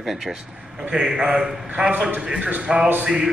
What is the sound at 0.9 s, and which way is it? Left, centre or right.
Speech, right.